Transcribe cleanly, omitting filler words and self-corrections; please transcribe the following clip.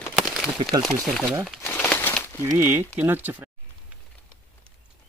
పిక్కలు చూశారు కదా, ఇవి తినొచ్చు.